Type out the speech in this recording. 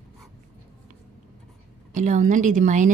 ఇలా ఉందండి. ఇది మైనస్.